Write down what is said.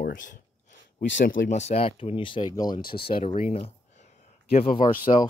We simply must act when you say go into said arena. Give of ourselves.